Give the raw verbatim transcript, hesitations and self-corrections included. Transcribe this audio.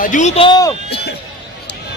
Jubo.